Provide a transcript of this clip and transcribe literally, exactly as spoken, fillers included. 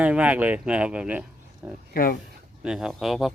ายมากเลยนะครับ แบบเนี้ย ครับ นี่ครับเขาก็พัก